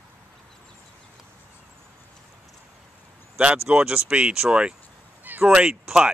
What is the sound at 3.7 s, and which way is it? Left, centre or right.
Speech, centre.